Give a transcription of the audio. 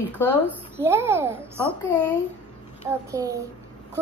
Close? Yes. Okay. Okay.